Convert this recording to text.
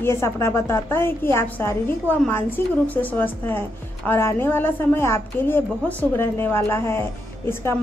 ये सपना बताता है कि आप शारीरिक व मानसिक रूप से स्वस्थ हैं और आने वाला समय आपके लिए बहुत शुभ रहने वाला है। इसका।